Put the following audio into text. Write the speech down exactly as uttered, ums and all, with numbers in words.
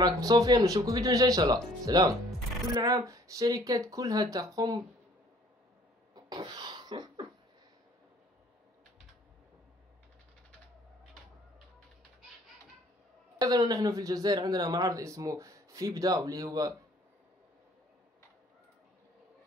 معكم صوفيا ونشوفكم فيديو جاي ان شاء الله. سلام. كل عام الشركات كلها تقوم أيضا نحن في الجزائر عندنا معرض اسمه فيبدا واللي هو.